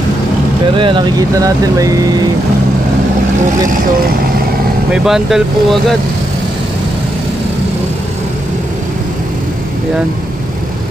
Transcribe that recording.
Pero yan, nakikita natin may ukit. So may bundle po agad. Ayan.